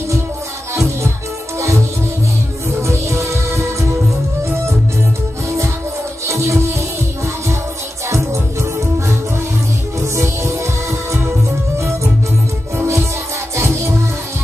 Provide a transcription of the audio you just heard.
Kung'ang'ania, lakini nimemzuia. Mwenzangu hujijui wala hujitambui, mambo yamekushinda, umeshakataliwa.